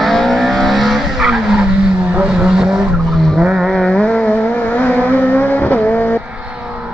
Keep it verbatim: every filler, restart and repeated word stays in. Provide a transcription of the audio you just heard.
(no speech)